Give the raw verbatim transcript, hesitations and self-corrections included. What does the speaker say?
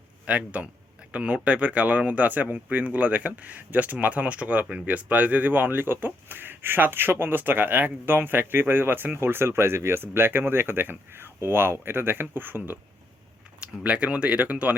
একদম একটা নোট টাইপের কালারের মধ্যে আছে এবং প্রিন্টগুলো দেখেন, জাস্ট মাথা নষ্ট করা print viewers. Price দিয়ে দিব অনলি কত? সাতশো পঞ্চাশ টাকা, একদম ফ্যাক্টরি প্রাইসে পাচ্ছেন, হোলসেল প্রাইসে ভিউয়ার্স। ব্ল্যাকের মধ্যে একটা দেখেন, ওয়াও, এটা দেখেন খুব সুন্দর ব্ল্যাকের মধ্যে, এটা কিন্তু অনেক।